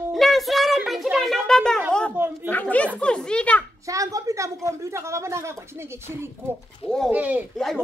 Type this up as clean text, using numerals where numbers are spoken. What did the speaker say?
Nasu aramba chida nababa Hope. Handisi kuzvida. Changopinda mukombiyuta kwavaMnangagwa chinenge chiriko. Oh, aiwa.